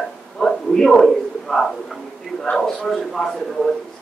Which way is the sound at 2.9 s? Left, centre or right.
Centre.